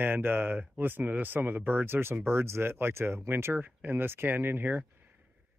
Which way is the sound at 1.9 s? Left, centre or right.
Right.